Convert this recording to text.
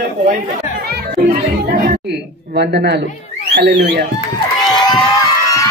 వందనాలు. హల్లెలూయా.